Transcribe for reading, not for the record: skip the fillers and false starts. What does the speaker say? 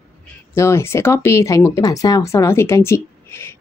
Rồi sẽ copy thành một cái bản sao, sau đó thì các anh chị.